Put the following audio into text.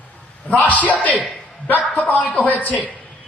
রাশিয়াতে ব্যর্থ প্রমাণিত হয়েছে।